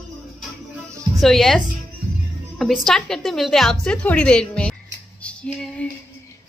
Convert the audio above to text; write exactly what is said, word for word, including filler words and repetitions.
सो yes, अभी start करते, मिलते हैं आपसे थोड़ी देर में। ये।